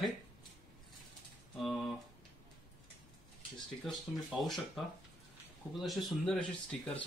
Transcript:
Stickers तुम्ही पाहू शकता, खूपच असे सुंदर असे स्टिकर्स.